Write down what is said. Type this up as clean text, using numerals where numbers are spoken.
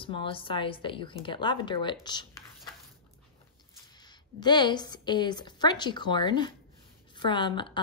Smallest size that you can get Lavender Witch. This is Frenchie Corn from